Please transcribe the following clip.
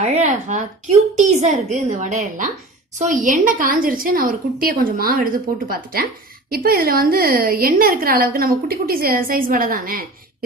அழகா கியூட்டிஸா இருக்கு இந்த வடையெல்லாம். ஸோ எண்ணெய் காஞ்சிருச்சு. நான் ஒரு குட்டியை கொஞ்சம் மாவு எடுத்து போட்டு பார்த்துட்டேன். இப்போ இதுல வந்து எண்ணெய் இருக்கிற அளவுக்கு நம்ம குட்டி குட்டி சைஸ் வடை தானே.